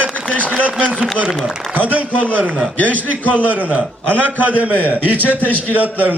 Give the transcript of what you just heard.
Teşkilat mensuplarıma, kadın kollarına, gençlik kollarına, ana kademeye, ilçe teşkilatlarına,